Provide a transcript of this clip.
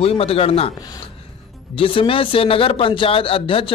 हुई मतगणना, जिसमें से नगर पंचायत अध्यक्ष